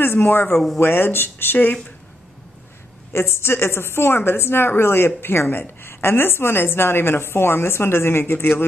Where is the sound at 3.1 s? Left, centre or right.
Left.